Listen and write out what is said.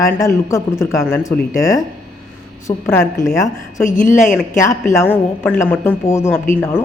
கிராண்டாக லுக்கை கொடுத்துருக்காங்கன்னு சொல்லிட்டு சூப்பராக இருக்கு இல்லையா? ஸோ இல்லை எனக்கு கேப் இல்லாமல் ஓப்பனில் மட்டும் போதும் அப்படின்னாலும்.